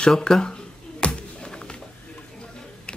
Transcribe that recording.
Sciocca.